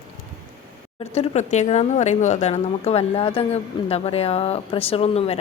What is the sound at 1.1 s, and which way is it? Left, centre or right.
A woman's voice, left.